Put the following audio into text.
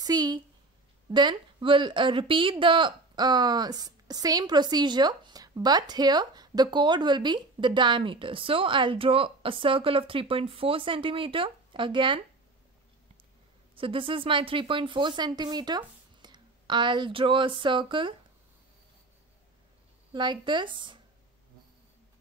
C. Then we'll repeat the same procedure, but here the code will be the diameter. So I'll draw a circle of 3.4 centimeter again. So this is my 3.4 centimeter. I'll draw a circle like this.